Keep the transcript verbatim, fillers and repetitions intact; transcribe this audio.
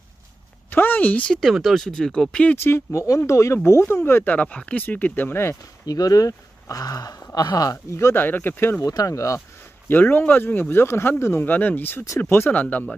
토양의 EC 때문에 떨어질 수도 있고 pH, 뭐 온도 이런 모든 거에 따라 바뀔 수 있기 때문에 이거를 아, 아하, 이거다 이렇게 표현을 못하는 거야. 열 농가 중에 무조건 한두 농가는 이 수치를 벗어난단 말이야.